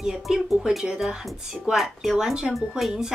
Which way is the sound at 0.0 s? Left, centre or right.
Centre.